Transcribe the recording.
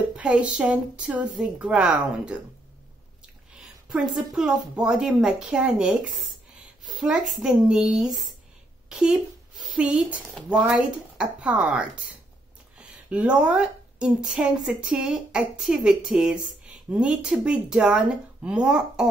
Patient to the ground. Principle of body mechanics: flex the knees, keep feet wide apart. Lower intensity activities need to be done more.